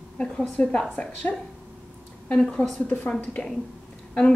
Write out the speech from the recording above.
Across with that section and across with the front again. And I'm